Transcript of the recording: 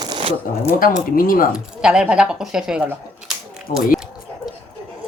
করতে হয় মোটামুটি মিনিমাম। চালের ভাজা পাপড় শেষ হয়ে গেল। ওই।